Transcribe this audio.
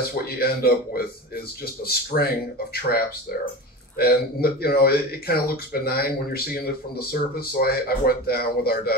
That's what you end up with, is just a string of traps there. And, you know, it kind of looks benign when you're seeing it from the surface. So I went down with our